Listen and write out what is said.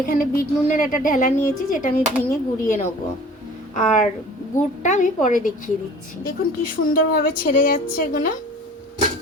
এখানে বিট নুনের একটা ঢেলা নিয়েছি, যেটা আমি ভেঙে গুঁড়িয়ে নেবো, আর গুড়টা আমি পরে দেখিয়ে দিচ্ছি। দেখুন কি সুন্দরভাবে ছেড়ে যাচ্ছে এগুলো।